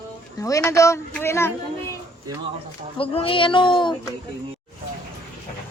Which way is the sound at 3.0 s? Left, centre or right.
Centre.